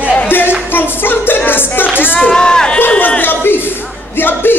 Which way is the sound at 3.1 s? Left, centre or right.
Left.